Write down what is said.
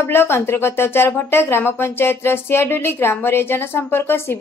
Block ଅନ୍ତର୍ଗତ ଚାରଭଟ୍ଟା ଗ୍ରାମ ପଞ୍ଚାୟତର ସିଆଡୁଲି ଗ୍ରାମରେ ଜନସମ୍ପର୍କ ଶିବିର।